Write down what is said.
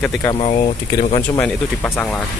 Ketika mau dikirim konsumen itu dipasang lagi.